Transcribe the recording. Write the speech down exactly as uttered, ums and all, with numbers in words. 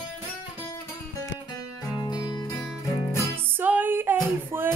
Soy el fuego.